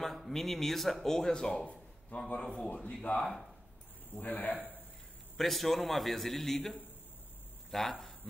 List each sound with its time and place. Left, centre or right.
0.0 s speech: centre
2.1 s a man's voice: left
2.5 s a man's voice: left
4.2 s a man's voice: left
5.4 s a man's voice: centre
7.7 s speech: centre